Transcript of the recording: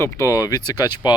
Тобто відсікач.